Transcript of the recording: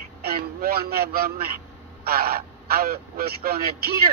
And one of them, I was going to teeter.